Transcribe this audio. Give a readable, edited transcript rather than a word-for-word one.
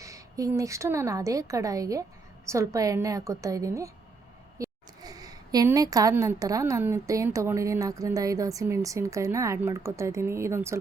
ಈಗ ನೆಕ್ಸ್ಟು ನಾನು ಅದೇ ಕಡಾಯಿಗೆ ಸ್ವಲ್ಪ ಎಣ್ಣೆ ಹಾಕೋತಾ ಇದ್ದೀನಿ. ಎಣ್ಣೆ ಕಾದ ನಂತರ ನಾನು ಏನು ತೊಗೊಂಡಿದ್ದೀನಿ, 4ರಿಂದ 5 ಹಸಿಮೆಣಸಿನ್ಕಾಯಿನ ಆ್ಯಡ್ ಮಾಡ್ಕೋತಾ ಇದ್ದೀನಿ. ಇದೊಂದು ಸ್ವಲ್ಪ.